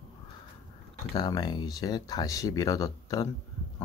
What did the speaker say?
그 다음에 이제 다시 밀어뒀던